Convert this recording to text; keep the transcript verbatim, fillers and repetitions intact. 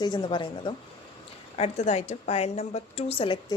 എന്ന് പറയുന്നത്. അടുത്തതായിട്ട് pile number two select.